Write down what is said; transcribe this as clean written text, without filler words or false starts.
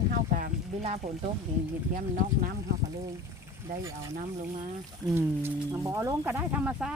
เฮาก็เวลาฝนตกนี่ยามนอกน้ำเฮาก็เลยได้เอาน้ำลงมา บ่เอาลงก็ได้ธรรมชา